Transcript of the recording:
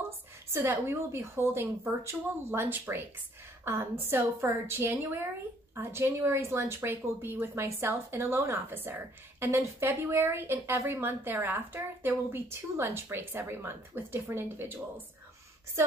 So that we will be holding virtual lunch breaks. So for January, January's lunch break will be with myself and a loan officer. And then February and every month thereafter, there will be 2 lunch breaks every month with different individuals. So